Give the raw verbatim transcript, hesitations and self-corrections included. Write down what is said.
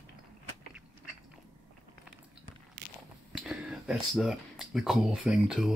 That's the, the cool thing too.